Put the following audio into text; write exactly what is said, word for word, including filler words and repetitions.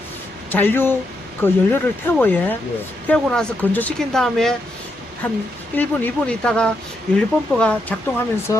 잔류 그 연료를 태워요. 예. 태우고 나서 건조시킨 다음에 한 일 분, 이 분 있다가 연료 펌프가 작동하면서.